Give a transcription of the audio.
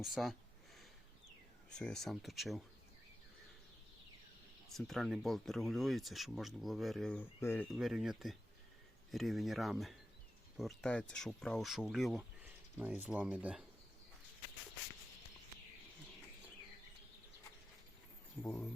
Уса. Все я сам точив. Центральний болт регулюється, щоб можна було вирівняти рівень рами. Повертається, що вправо, що вліво, на ізлом іде. Бо